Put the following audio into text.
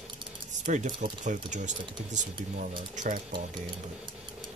It's very difficult to play with the joystick. I think this would be more of a trackball game, but.